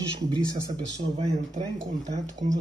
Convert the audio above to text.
Descobrir se essa pessoa vai entrar em contato com